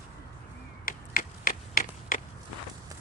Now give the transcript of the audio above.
(no speech)